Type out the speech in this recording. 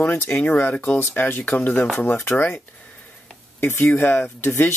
Exponents and your radicals as you come to them from left to right. If you have division